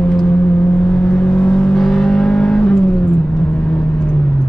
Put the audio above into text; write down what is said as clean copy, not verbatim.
(no speech)